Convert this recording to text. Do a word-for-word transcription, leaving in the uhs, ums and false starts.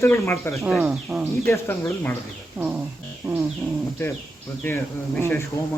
ಮಾಡ್ತಾರೆ ಅಷ್ಟೇ, ಈ ದೇವಸ್ಥಾನಗಳಲ್ಲಿ ಮಾಡೋದಿಲ್ಲ. ಹ್ಞೂ ಹ್ಞೂ ಹ್ಞೂ ಮತ್ತೆ ಪ್ರತಿ ವಿಶೇಷ ಹೋಮ.